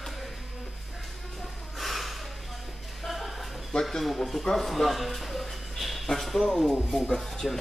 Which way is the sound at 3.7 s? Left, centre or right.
Left.